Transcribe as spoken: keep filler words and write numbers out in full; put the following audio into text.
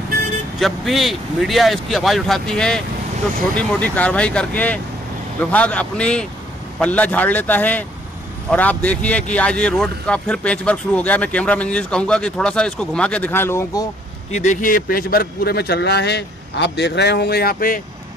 जब भी मीडिया इसकी आवाज़ उठाती है तो छोटी मोटी कार्रवाई करके विभाग अपनी पल्ला झाड़ लेता है। और आप देखिए कि आज ये रोड का फिर पेच वर्क शुरू हो गया। मैं कैमरा मैन जी से कहूँगा कि थोड़ा सा इसको घुमा के दिखाएं लोगों को कि देखिए ये पेच वर्क पूरे में चल रहा है, आप देख रहे होंगे यहाँ पे।